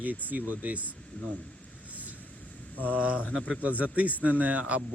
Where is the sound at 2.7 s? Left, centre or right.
Left.